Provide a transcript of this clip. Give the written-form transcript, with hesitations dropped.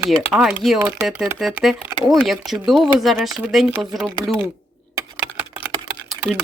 Є, А, є, оте, те, те, те. О, як чудово, зараз швиденько зроблю. І